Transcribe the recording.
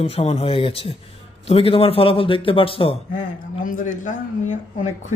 সমান হয়ে গেছে। তুমি কি তোমার ফলাফল দেখতে পারছো? হ্যাঁ, আলহামদুলিল্লাহ, আমি অনেক খুশি।